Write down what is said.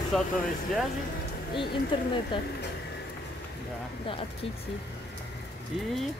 Сотовой связи. И интернета. Да. Да, от KT. И